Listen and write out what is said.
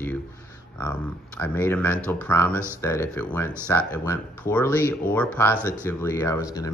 You. I made a mental promise that if it went poorly or positively, I was going to